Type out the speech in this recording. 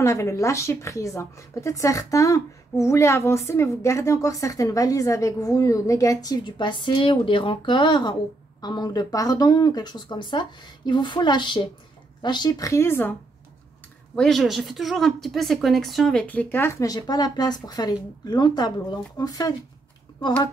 On avait le lâcher prise. Peut-être certains, vous voulez avancer, mais vous gardez encore certaines valises avec vous, négatives du passé, ou des rancœurs, ou un manque de pardon, ou quelque chose comme ça. Il vous faut lâcher. Lâcher prise. Vous voyez, je fais toujours un petit peu ces connexions avec les cartes, mais j'ai pas la place pour faire les longs tableaux. Donc, on fait